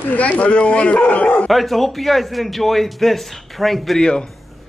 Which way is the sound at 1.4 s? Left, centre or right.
Centre.